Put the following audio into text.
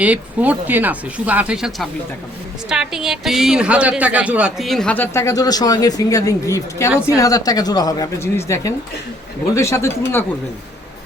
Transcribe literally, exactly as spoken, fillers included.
এই four ten আছে, শুধু আঠাইশ আর ছাব্বিশ দেখাবো। স্টার্টিং একটা তিন হাজার টাকা জোড়া, তিন হাজার টাকা জোড়া, সঙ্গে ফিঙ্গারিং গিফট। কেন তিন হাজার টাকা জোড়া হবে? আপনি জিনিস দেখেন, গোল্ডের সাথে তুলনা করবেন।